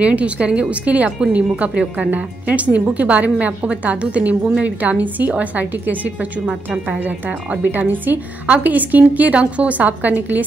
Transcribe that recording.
Use करेंगे उसके लिए आपको नींबू का प्रयोग करना है। फ्रेंड्स, नींबू के बारे में मैं आपको बता दूं तो नींबू में विटामिन सी और साइट्रिक एसिड प्रचुर मात्रा में पाया जाता है और विटामिन सी आपके स्किन के रंग को साफ करने के लिए।